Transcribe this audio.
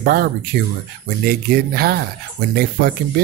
Barbecuing, when they getting high, when they fucking bitches.